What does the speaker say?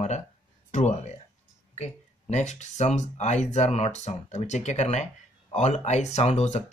हमारा ट्रू आ गया। Okay, next some eyes are not sound. तो अभी चेक क्या करना है, all eyes sound हो सकते।